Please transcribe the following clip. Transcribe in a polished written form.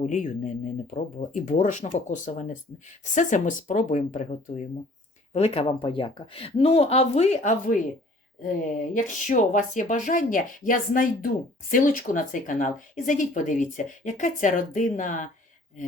Олію не пробувала. І борошно кокосове не. Все це ми спробуємо, приготуємо. Велика вам подяка. Ну, а ви, якщо у вас є бажання, я знайду силочку на цей канал і зайдіть, подивіться, яка ця родина.